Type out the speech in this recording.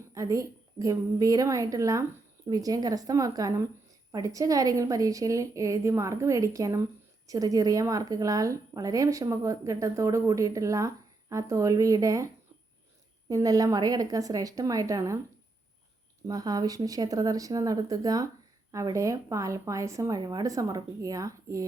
അതിഗംഭീരമായിട്ടുള്ള വിജയം കരസ്ഥമാക്കാനും പഠിച്ച കാര്യങ്ങൾ പരീക്ഷയിൽ എഴുതി മാർക്ക് മേടിക്കാനും ചെറിയ ചെറിയ മാർക്കുകളാൽ വളരെ വിഷമഘട്ടത്തോട് കൂടിയിട്ടുള്ള ആ തോൽവിയുടെ നിന്നെല്ലാം മറികടക്കാൻ ശ്രേഷ്ഠമായിട്ടാണ് മഹാവിഷ്ണു ക്ഷേത്ര ദർശനം നടത്തുക, അവിടെ പാൽപ്പായസം വഴിപാട് സമർപ്പിക്കുക.